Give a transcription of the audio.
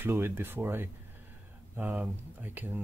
Fluid before I can.